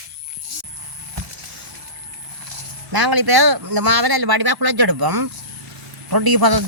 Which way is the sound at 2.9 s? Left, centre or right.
Right.